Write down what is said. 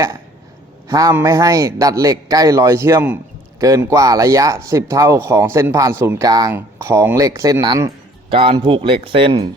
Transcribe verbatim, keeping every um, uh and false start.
ห้ามไม่ให้ดัดเหล็กใกล้รอยเชื่อมเกินกว่าระยะ สิบ เท่าของเส้นผ่านศูนย์กลางของเหล็กเส้นนั้น การผูกเหล็กเส้น